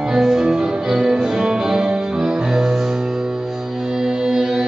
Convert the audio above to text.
(no speech)